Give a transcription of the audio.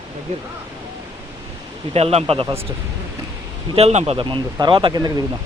ఇటు వెళ్దాం పద, ఫస్ట్ ఇటు వెళ్దాం పద ముందు, తర్వాత కిందకి దిగుదాం.